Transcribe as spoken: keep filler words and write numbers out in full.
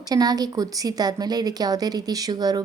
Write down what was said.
ಚೆನ್ನಾಗಿ ಕುದಿಸಿದ್ದಾದ್ಮೇಲೆ ಇದಕ್ಕೆ ಯಾವುದೇ ರೀತಿ ಶುಗರು.